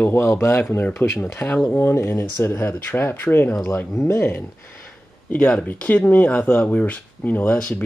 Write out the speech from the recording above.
A while back when they were pushing the tablet one, and it said it had the Traptray, and I was like, man, you gotta be kidding me. I thought we were, you know, that should be